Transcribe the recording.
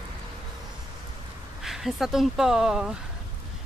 È stato un po'